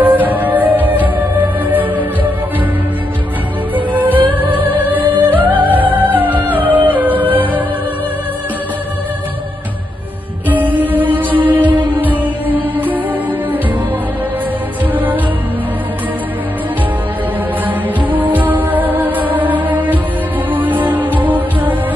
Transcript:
一支凝固多残，不盼不安，不怨不恨。